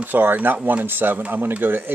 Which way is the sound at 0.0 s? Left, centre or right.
Right.